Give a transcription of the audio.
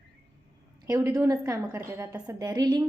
एवढी दोनच कामं करतात आता सध्या. रिलिंग.